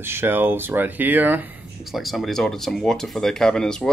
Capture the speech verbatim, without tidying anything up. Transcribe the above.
The shelves right here. Looks like somebody's ordered some water for their cabin as well.